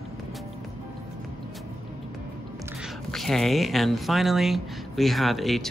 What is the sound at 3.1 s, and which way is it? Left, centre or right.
Speech, centre.